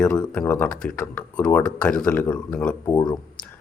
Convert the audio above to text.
നിങ്ങൾ നടത്തിയിട്ടുണ്ട്. ഒരുപാട് കരുതലുകൾ നിങ്ങളെപ്പോഴും.